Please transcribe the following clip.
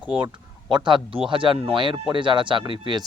Court, অর্থাৎ 2009-এর পরে যারা চাকরি পেয়েছে।